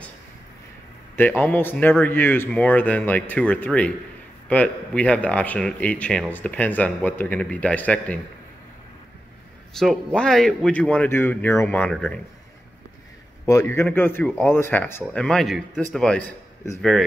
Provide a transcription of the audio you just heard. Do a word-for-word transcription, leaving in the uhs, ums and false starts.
They almost never use more than like two or three, but we have the option of eight channels, depends on what they're gonna be dissecting. So why would you wanna do neuromonitoring? Well, you're gonna go through all this hassle, and mind you, this device is very